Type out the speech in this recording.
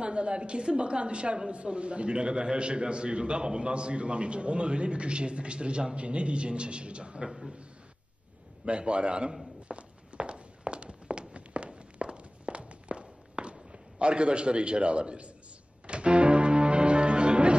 Sandal abi kesin bakan düşer bunun sonunda. Bugüne kadar her şeyden sıyrıldı ama bundan sıyrılamayacak. Onu öyle bir köşeye sıkıştıracağım ki ne diyeceğini şaşıracak. Mehpare Hanım. Arkadaşları içeri alabilirsiniz.